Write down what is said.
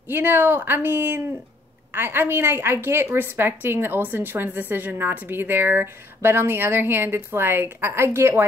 You know, I mean, I get respecting the Olsen twins' decision not to be there, but on the other hand, it's like, I get why